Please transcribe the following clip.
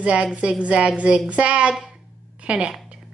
Zag, zigzag, zigzag, connect.